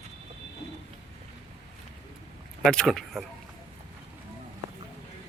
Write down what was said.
నడుచుకుంటున్నాను.